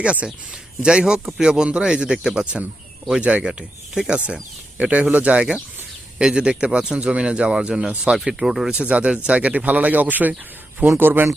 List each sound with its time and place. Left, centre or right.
0.0 s speech: right
4.8 s speech: right
6.1 s speech: centre
8.2 s speech: centre
8.7 s speech: right